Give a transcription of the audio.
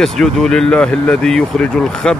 يسجدوا لله الذي يخرج الخبأ.